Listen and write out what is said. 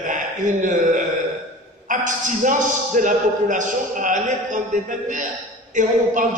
Une abstinence de la population à aller prendre des bains de mer. Et on nous parle.